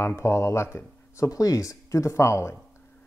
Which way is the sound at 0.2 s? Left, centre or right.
Left.